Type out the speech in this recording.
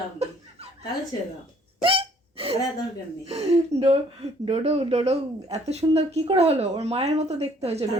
তাহলে ছেড়ে দাও, দরকার নেই। ডোডো ডোডো এত সুন্দর কি করে হলো? ওর মায়ের মতো দেখতে হয়েছে।